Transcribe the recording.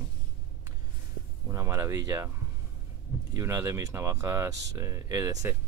Una maravilla. Y una de mis navajas EDC.